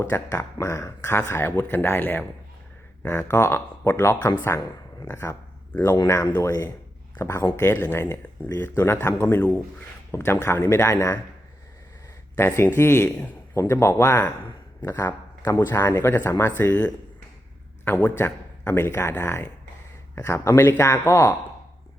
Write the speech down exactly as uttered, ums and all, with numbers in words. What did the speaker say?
จะกลับมาค้าขายอาวุธกันได้แล้ว นะก็ปลดล็อกคำสั่งนะครับ ลงนามโดยสภาคองเกรสหรือไงเนี่ย หรือโดนัลด์ทรัมป์ก็ไม่รู้ ผมจำข่าวนี้ไม่ได้นะ แต่สิ่งที่ผมจะบอกว่านะครับกัมพูชาเนี่ยก็จะสามารถซื้อ อาวุธจากอเมริกาได้ นะครับ อเมริกาก็